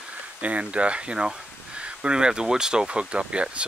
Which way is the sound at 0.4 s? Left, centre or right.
Right.